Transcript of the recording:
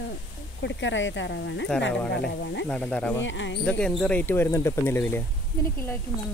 കൊടുക്കാറായ താറാവാണ്. താറാവാണല്ലേ? നാടൻ താറാവ്. ഇതൊക്കെ എന്ത് റേറ്റ് വരുന്നുണ്ട് ഇപ്പം നിലവിൽ? ഇതിന് കിലോയ്ക്ക്.